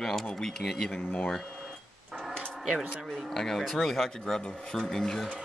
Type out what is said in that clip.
Weaken it even more. Yeah, but it's not really. I know, it's really hard to grab the Fruit Ninja.